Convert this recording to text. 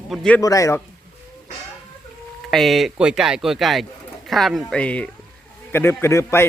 ยืนบ่ได้หรอก ไอ้กล้วยก่ายกล้วยก่าย คลานไอ้กระดึบกระดึบไป